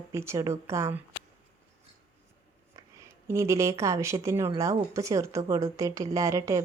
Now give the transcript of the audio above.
തിളപ്പിച്ചെടുക്കാം. ഇനി ഇതിലേക്ക് ആവശ്യത്തിനുള്ള ഉപ്പ് ചേർത്ത് കൊടുത്തിട്ടില്ല. അര.